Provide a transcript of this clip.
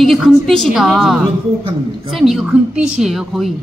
이게 금빛이다. 그런 호흡하는 거니까. 쌤, 이거 금빛이에요, 거의.